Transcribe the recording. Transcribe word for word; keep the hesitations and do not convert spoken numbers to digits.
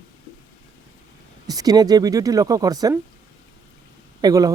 স্ক্রিনে যে ভিডিওটি লক্ষ্য করছেন, এগুলো।